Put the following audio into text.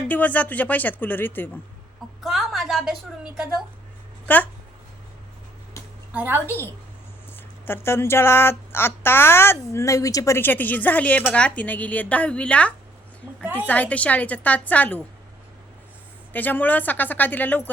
दिवस जा, तुझ्या पैशात कूलर येतोय मग. का माझा अभ्यास सोडून मी का जाऊ? का? राहू दे. तर तनुजाला आता नववीची परीक्षा तिची झाली आहे बघा, तिनं गेली आहे दहावीला. आणि मग काय? तिचं आहे तर शाळेचं तास चालू, त्याच्यामुळं सकाळ सकाळ तिला लवकर.